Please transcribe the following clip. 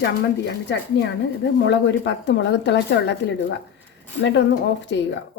ചമ്മന്തിയാണ്, ചട്നിയാണ് ഇത്. മുളക് ഒരു 10 മുളക് തിളച്ച വെള്ളത്തിലിടുക. എന്നിട്ടൊന്ന് ഓഫ് ചെയ്യുക.